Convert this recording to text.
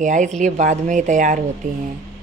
गया, इसलिए बाद में ही तैयार होती हैं।